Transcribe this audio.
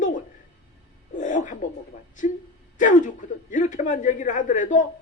꼭 한번 먹어봐. 진짜로 좋거든. 이렇게만 얘기를 하더라도.